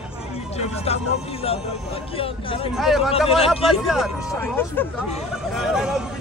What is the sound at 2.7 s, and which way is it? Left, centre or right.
Speech, centre.